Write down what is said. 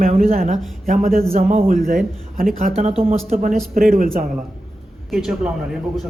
Mayonnaise आहे ना, यामध्ये जमा होईल जाईल आणि खाताना तो मस्तपणे स्प्रेड होईल चांगला. केचप लावणार आहे, बघू शकता.